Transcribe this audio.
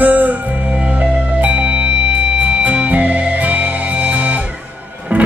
(no speech)